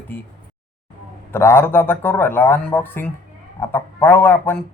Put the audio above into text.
ती. तर आरू दादा करू राहिला अनबॉक्सिंग. आता पाहू आपण.